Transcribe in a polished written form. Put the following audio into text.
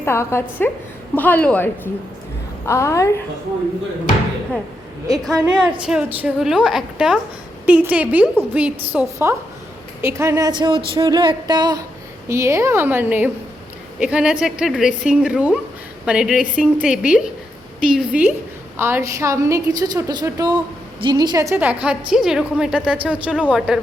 তাক আছে, ভালো আর কি। আর হ্যাঁ, এখানে আছে হচ্ছে হলো একটা টি table with sofa. এখানে আছে হচ্ছে হলো একটা ইয়ে, মানে এখানে আছে একটা ড্রেসিং রুম, মানে dressing table, TV. আর সামনে কিছু ছোট ছোট জিনিস আছে দেখাচ্ছি, যেরকম এটাতে আছে হচ্ছে হলো ওয়াটার।